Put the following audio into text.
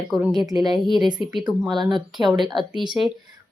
करून घेतलेला आहे. ही रेसिपी तुम्हाला नक्की आवडेल. अतिशय.